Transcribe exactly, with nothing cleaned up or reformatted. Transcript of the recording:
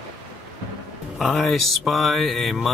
I spy a